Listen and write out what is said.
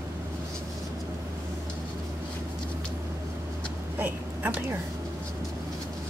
Hey, up here.